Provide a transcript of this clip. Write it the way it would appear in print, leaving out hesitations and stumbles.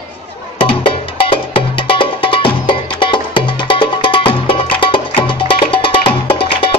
(no speech)